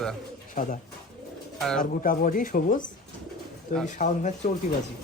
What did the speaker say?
সাদা। আর গোটা বডি সবুজ। তৈরি শাওন ভাই চরকি বাজি।